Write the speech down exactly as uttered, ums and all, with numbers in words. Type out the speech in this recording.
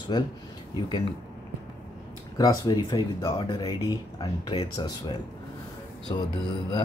Well. You can cross verify with the order I D and trades as well. So this is the